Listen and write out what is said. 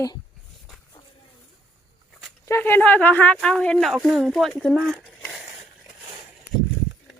จักเห็นฮอยเขาหักเอา เห็นดอกหนึ่งพ่นขึ้นมา